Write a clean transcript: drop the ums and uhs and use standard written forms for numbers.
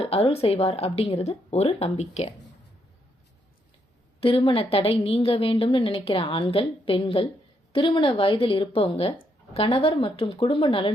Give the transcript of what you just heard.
அருள் செய்வார் அப்படிங்கிறது ஒரு நம்பிக்கை. திருமண தடை நீங்க வேண்டும்னு நினைக்கிற ஆண்கள், பெண்கள், திருமண வயதில் இருப்பவங்க, கணவர் மற்றும் குடும்ப நலன்.